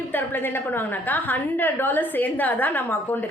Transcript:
தரப்புலேருந்து என்ன பண்ணுவாங்கனாக்கா, $100 சேர்ந்தாதான் நம்ம அக்கௌண்ட்டுக்கு.